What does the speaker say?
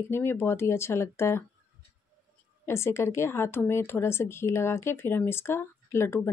देखने में बहुत ही अच्छा लगता है। ऐसे करके हाथों में थोड़ा सा घी लगा के फिर हम इसका लड्डू बना।